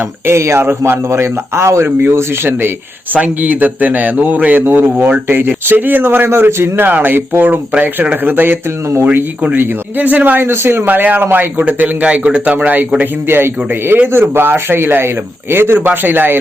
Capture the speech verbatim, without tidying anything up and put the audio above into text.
A R Rahman എന്ന് പറയുന്ന ആ ഒരു മ്യൂസിഷ്യന്റെ സംഗീതത്തിന് നൂറേ നൂറ് വോൾട്ടേജ്. ശരി എന്ന് പറയുന്ന ഒരു ചിഹ്നമാണ് ഇപ്പോഴും പ്രേക്ഷകരുടെ ഹൃദയത്തിൽ നിന്നും ഒഴുകിക്കൊണ്ടിരിക്കുന്നത്. ഇന്ത്യൻ സിനിമാ ഇൻഡസ്ട്രിയിൽ മലയാളമായിക്കോട്ടെ, തെലുങ്കായിക്കോട്ടെ, തമിഴായിക്കോട്ടെ, ഹിന്ദി ആയിക്കോട്ടെ, ഏതൊരു ഭാഷയിലായാലും ഏതൊരു ഭാഷയിലായാലും.